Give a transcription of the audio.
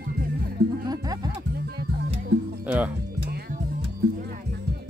เออ